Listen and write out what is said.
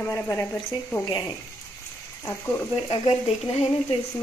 हमारा बराबर से हो गया है। आपको अगर देखना है ना तो इसमें।